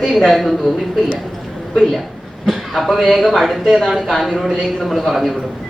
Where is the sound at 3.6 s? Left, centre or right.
Centre.